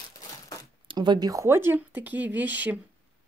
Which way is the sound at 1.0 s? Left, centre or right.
Right.